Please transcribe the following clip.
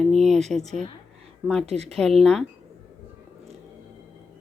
নিয়ে এসেছে মাটির খেলনা।